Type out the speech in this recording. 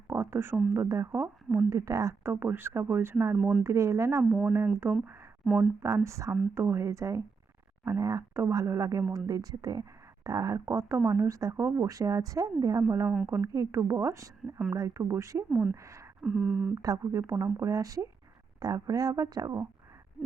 কত সুন্দর দেখো মন্দিরটা, এত পরিষ্কার পরিচ্ছন্ন। আর মন্দিরে এলে না মন একদম, মন প্রাণ শান্ত হয়ে যায়, মানে এত ভালো লাগে মন্দির যেতে। তার কত মানুষ দেখো বসে আছে। দিয়ে আমি বললাম অঙ্কনকে একটু বস, আমরা একটু বসি, মন ঠাকুরকে প্রণাম করে আসি, তারপরে আবার যাব।